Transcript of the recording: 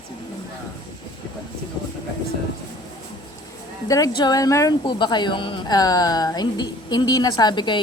Sino pa? Di pa sino nag-isa sino. Direk Joel, meron po ba kayong hindi nasabi kay